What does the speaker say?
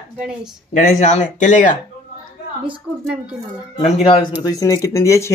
गणेश। गणेश नाम है। क्या लेगा? बिस्कुट नमकीन वाला। नमकीन वाला बिस्कुट। तो इसने कितने दिए?